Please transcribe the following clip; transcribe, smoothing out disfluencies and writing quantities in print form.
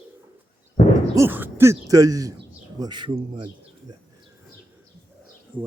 Ух ти та й, вашу мать, бля.